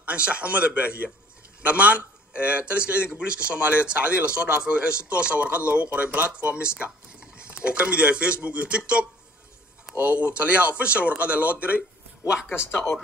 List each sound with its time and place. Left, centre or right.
0.0 s a man's voice: right